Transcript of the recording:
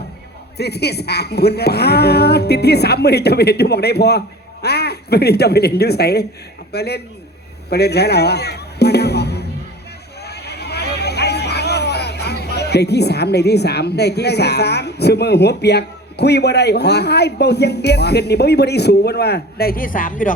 ที่สามพุ่น ป้าดติดที่สามมื้อนี้จะไปเห็นอยู่หม่องใดพอ ฮะ มื้อนี้จะไปเห็นอยู่ไส ไปเล่นใช่เหรอมานั่งออก ได้ที่สามได้ที่สาม ได้ที่สาม ซุมือหัวเปียก คุยบ่ได้ว้ายเบาเสียงเดียงขึ้นนี่บ่มีบ่ได้สู่มันว่า ได้ที่สามอยู่ดอก